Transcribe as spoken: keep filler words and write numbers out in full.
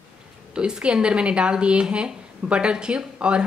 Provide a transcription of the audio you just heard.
तो इसके अंदर मैंने डाल दिए हैं बटर क्यूब और।